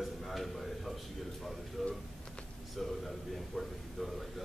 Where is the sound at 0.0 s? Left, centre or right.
Centre.